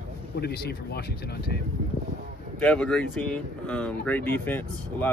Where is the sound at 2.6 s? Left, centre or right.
Centre.